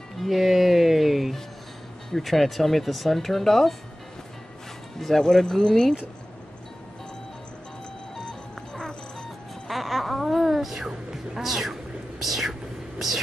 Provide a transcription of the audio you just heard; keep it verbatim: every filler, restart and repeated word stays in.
Yay. You're trying to tell me that the sun turned off? Is that what a goo means?